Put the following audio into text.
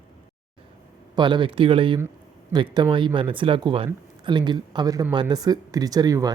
പല വ്യക്തികളെയും വ്യക്തമായി മനസ്സിലാക്കുവാൻ അല്ലെങ്കിൽ അവരുടെ മനസ്സ് തിരിച്ചറിയുവാൻ.